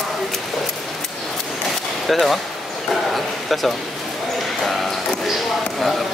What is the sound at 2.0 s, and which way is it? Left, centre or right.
Speech, centre.